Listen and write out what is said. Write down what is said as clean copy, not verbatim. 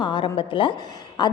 ஆரம்பத்தில்.